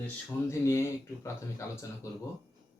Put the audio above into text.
সন্ধি নিয়ে একটু প্রাথমিক আলোচনা করব।